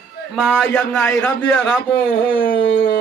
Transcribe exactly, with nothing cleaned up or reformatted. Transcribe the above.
มายังไงครับเนี่ยครับ โอ้โห